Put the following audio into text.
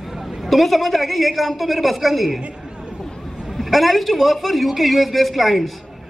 तो मैं समझ आ गया ये काम तो मेरे बस का नहीं है। And I used to work for UK US based clients.